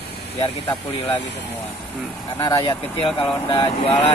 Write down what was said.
Biar kita pulih lagi semua. Karena rakyat kecil kalau ndak jualan.